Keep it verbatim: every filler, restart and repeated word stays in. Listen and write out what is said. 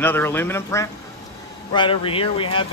Another aluminum print. Right over here we have